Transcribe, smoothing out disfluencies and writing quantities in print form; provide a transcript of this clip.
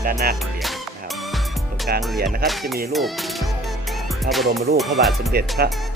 ด้านหน้าของเหรียญนะครับ ตรงกลางเหรียญนะครับจะมีรูป พระบรมรูปพระบาทสมเด็จพระ